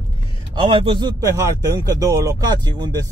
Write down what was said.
Am mai văzut pe hartă încă două locații unde